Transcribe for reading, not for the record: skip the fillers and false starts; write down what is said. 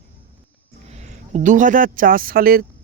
2004 সালের।